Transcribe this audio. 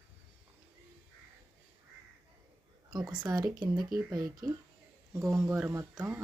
ఒకసారి కిందకి పైకి గోంగూర మొత్తం.